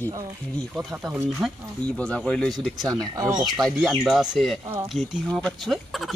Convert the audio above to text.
হেৰি কথা এটা হ'ল নহয়, ই বজাৰ কৰি লৈছো দেখছা নাই, আৰু বস্তাই দি আনিবা আছে। গেটি সেৱা পাতছো।